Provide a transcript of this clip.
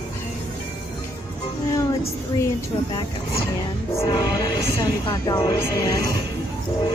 Well, it's 3 into a backup spin, so that was $75 in.